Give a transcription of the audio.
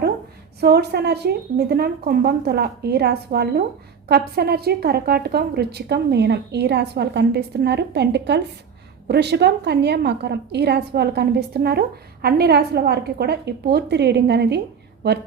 Source energy మిథునం, కుంభం, తుల ఈ రాశి వాళ్ళు. కప్స్ ఎనర్జీ కర్కాటకం, వృశ్చికం, మీనం ఈ రాశి వాళ్ళు కనిపిస్తున్నారు. పెంటికల్స్ వృషభం, కన్యా, మకరం ఈ రాశి వాళ్ళు కనిపిస్తున్నారు. అన్ని రాశుల వారికి కూడా ఈ పూర్తి రీడింగ్ అనేది.